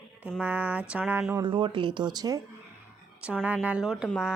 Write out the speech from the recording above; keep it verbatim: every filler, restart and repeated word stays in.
તેમાં ચણાનો લોટ લીધો છે. ચણાના લોટમાં.